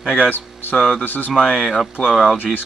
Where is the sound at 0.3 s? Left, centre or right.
Left.